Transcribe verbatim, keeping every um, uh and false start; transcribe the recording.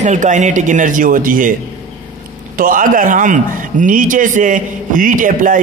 Kinetic energy होती है। तो अगर हम नीचे से हीट अप्लाई।